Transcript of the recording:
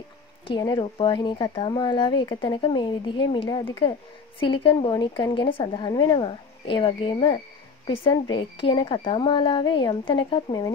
කියන රූපවාහිනී කතා මාලාවේ එක තැනක මේ විදිහේ මිල අධික සිලිකන් බෝනික්කන් ගැන සඳහන් වෙනවා. ඒ වගේම ප්‍රිසන් බ්‍රේක් කියන කතා මාලාවේ යම් තැනකත් මෙවැනි.